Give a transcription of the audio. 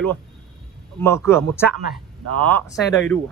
Luôn. Mở cửa một chạm này. Đó, xe đầy đủ.